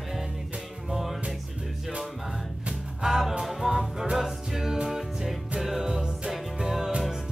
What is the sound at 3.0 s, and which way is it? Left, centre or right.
Music, centre.